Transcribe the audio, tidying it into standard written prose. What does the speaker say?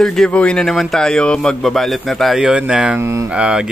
Giveaway na naman tayo. Magbabalot na tayo ng